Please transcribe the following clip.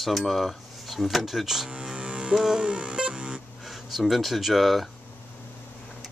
Some vintage, whoa, some vintage.